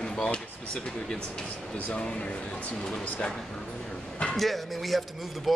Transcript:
The ball specifically against the zone, or it seemed a little stagnant early? Or? Yeah, I mean, we have to move the ball.